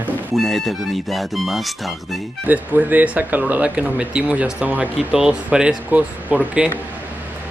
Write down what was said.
Una eternidad más tarde. Después de esa calorada que nos metimos, ya estamos aquí todos frescos. ¿Por qué?